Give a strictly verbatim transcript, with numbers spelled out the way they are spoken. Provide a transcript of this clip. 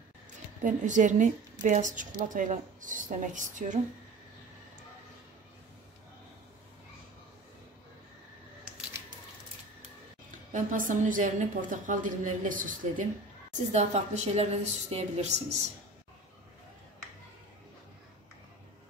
Ben üzerini beyaz çikolatayla süslemek istiyorum. Ben pastamın üzerini portakal dilimleriyle süsledim. Siz daha farklı şeylerle de süsleyebilirsiniz.